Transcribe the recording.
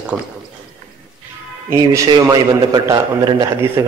ഈ വിഷയവുമായി ബന്ധപ്പെട്ട ഒന്ന് രണ്ട് ഹദീസുകൾ.